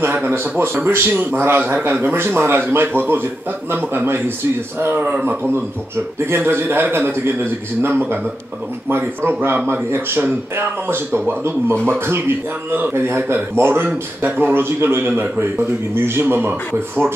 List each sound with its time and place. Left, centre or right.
0.0 s a man's voice: right
6.2 s a man's voice: right